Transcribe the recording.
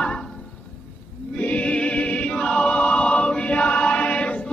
Mi novia es.